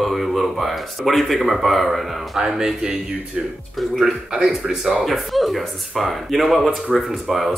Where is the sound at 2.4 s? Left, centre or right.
Centre.